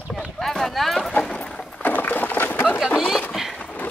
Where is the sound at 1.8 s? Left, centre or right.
Left.